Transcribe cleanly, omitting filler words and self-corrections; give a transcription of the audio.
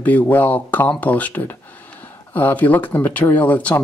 Be well composted. If you look at the material that's on